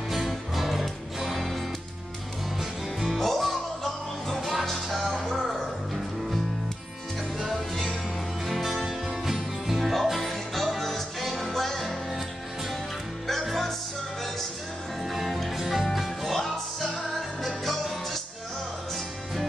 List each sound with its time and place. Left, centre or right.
0.6 s music: centre
3.1 s music: centre
4.4 s music: centre
5.4 s music: centre
7.5 s music: centre
9.8 s music: centre
12.1 s music: centre
13.5 s music: centre
15.0 s music: centre